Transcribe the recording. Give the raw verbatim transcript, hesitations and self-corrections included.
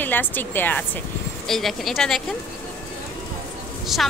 Elastic দেয়া আছে। এই দেখেন, এটা দেখেন।